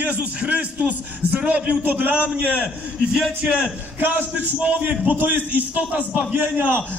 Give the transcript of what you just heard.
Jezus Chrystus zrobił to dla mnie. I wiecie, każdy człowiek, bo to jest istota zbawienia.